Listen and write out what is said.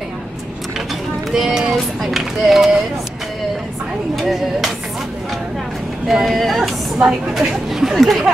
This, I need this, this, I need this, I need this. Like.